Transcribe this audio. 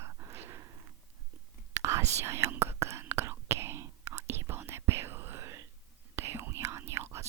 아시아 연극은 그렇게 이번에 배울 내용이 아니어가지고.